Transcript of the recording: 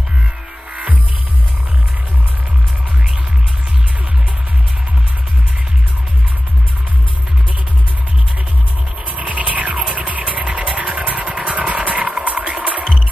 (no speech)